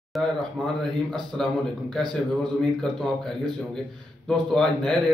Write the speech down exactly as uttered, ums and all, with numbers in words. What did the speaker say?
रहमान रहीम। अस्सलाम वालेकुम। कैसे हैं व्यूअर्स? उम्मीद करता हूँ आप खैरियत से होंगे। दोस्तों, आज नए रेट।